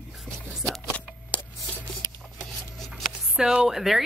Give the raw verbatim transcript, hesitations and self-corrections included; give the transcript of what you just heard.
Let me flip this up. So there